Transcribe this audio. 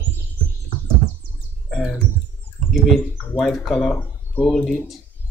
and give it a white color, bold it.